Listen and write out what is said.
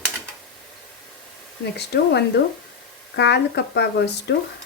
Next ಒಂದು 1/4 ಕಪ್ಪಾಗುವಷ್ಟು.